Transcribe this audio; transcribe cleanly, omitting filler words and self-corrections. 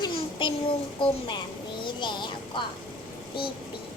มันเป็นวงกลมแบบนี้แล้วก็ มีปีก